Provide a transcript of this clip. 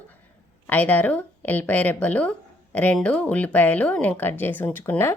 5-6 ఎల్లిపాయ రెబ్బలు, 2 ఉల్లిపాయలు నేను కట్ చేసి ఉంచుకున్నా.